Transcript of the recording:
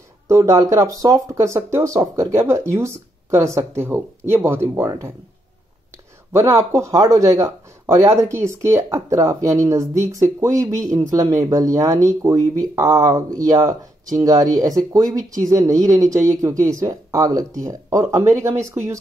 तो डालकर आप सॉफ्ट कर सकते हो, सॉफ्ट करके आप यूज कर सकते हो। ये बहुत इंपॉर्टेंट है, वरना आपको हार्ड हो जाएगा। और याद रखिए इसके अतराफ यानी नज़दीक से कोई भी इन्फ्लेमेबल यानी कोई भी आग या चिंगारी ऐसे कोई भी चीज़ें नहीं रहनी चाहिए, क्योंकि इसमें आग लगती है। और अमेरिका में इसको यूज़